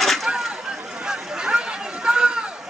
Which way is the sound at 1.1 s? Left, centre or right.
Right.